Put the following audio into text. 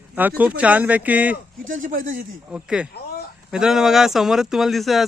हा खूप छान पैकी. किचनची पैदाश ती. ओके मित्रांनो, बघा, समोरच तुम्हाला दिसत.